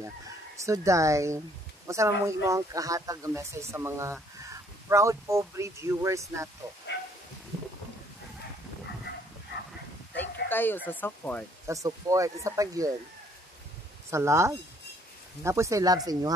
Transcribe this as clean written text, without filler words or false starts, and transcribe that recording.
So, Day, unsa man mo imo ang kahatag nga message sa mga proud pobre viewers nato? Thank you kayo sa support. Sa support, isa pa yun. Sa love. Tapos sa love sa inyo.